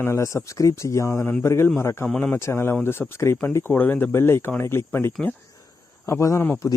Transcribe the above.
சேனலை சப்ஸ்கிரைப் செய்யாத நண்பர்கள் மறக்காமல் நம்ம சேனலை வந்து சப்ஸ்கிரைப் பண்ணி கூடவே இந்த பெல் ஐக்கானை கிளிக் பண்ணிக்கங்க. அப்போ தான் நம்ம புதிய